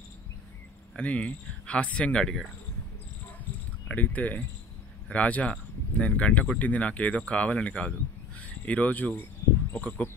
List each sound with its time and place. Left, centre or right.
0.9 s speech: centre
3.9 s speech: centre
9.4 s cricket: left
9.8 s speech: centre